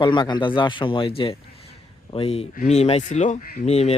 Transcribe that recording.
কলমাকান্দা যাওয়ার সময় যে ওই মিম আইছিল, মিমের।